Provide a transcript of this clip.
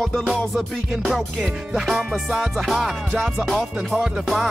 The laws are being broken, the homicides are high, jobs are often hard to find.